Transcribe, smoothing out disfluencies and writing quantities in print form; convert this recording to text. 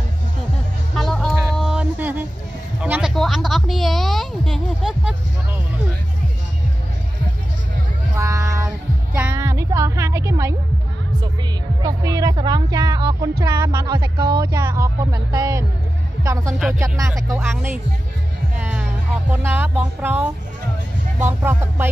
Hello អូនញ៉ាំសាច់គោអាំងទាំងអស់គ្នាហ៎វ៉ាចានេះហាងអីគេមិញ Sophie Sophie Restaurant ចាអរគុណច្រើនបានឲ្យសាច់គោចាអរគុណមែនទែនចង់សិនចូលចិត្តណាស់សាច់គោអាំងនេះចាអរគុណណាបងប្រុសបងប្រុសទាំង3។